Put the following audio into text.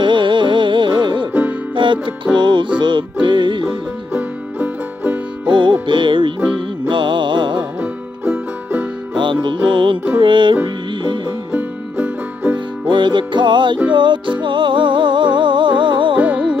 At the close of day. Oh, bury me not on the lone prairie, where the coyotes howl.